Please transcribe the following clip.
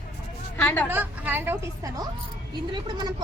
Hand out ఇస్తాను. ఇందులో ఇప్పుడు మనం.